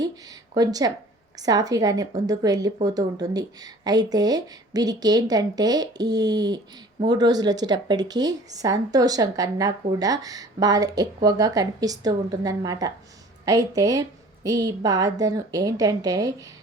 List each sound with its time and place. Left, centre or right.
0.5 s speech: centre